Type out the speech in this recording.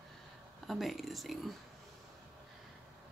Amazing.